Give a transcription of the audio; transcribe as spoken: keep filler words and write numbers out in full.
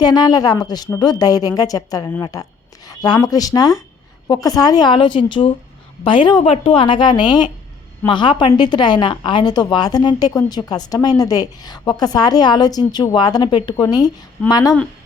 తెనాలి రామకృష్ణుడు ధైర్యంగా చెప్తాడనమాట. రామకృష్ణ, ఒక్కసారి ఆలోచించు. భైరవ భట్టు అనగానే మహాపండితుడైన ఆయనతో వాదనంటే కొంచెం కష్టమైనదే. ఒక్కసారి ఆలోచించు, వాదన పెట్టుకొని మనం.